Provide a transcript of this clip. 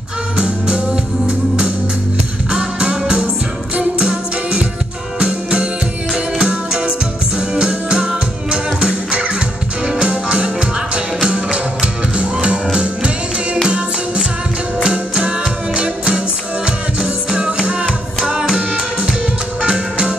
Something tells me you won't be needing all those books in the long run. Good clapping. Maybe now's the time to put down your pencil and just go have fun.